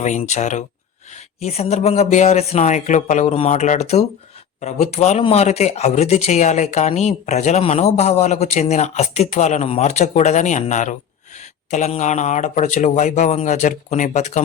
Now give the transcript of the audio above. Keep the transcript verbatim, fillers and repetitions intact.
నిర్వహించారు. ఈ సందర్భంగా బీఆర్ఎస్ నాయకులు పలువురు మాట్లాడుతూ, ప్రభుత్వాలు మారితే అభివృద్ధి చేయాలే కానీ ప్రజల మనోభావాలకు చెందిన అస్తిత్వాలను మార్చకూడదని అన్నారు. తెలంగాణ ఆడపడుచులు వైభవంగా జరుపుకునే బతుకమ్మ.